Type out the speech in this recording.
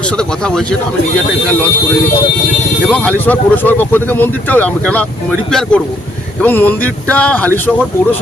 সাথে কথা হয়েছে, আমি নিজে একটা এফআইআর লঞ্চ করে দিচ্ছি এবং হালিশহর পৌরসভার পক্ষ থেকে মন্দিরটাও আমি কেন রিপেয়ার করব এবং মন্দিরটা হালিশহর পৌরসভা।